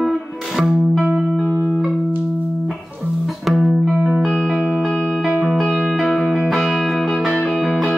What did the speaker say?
(no speech)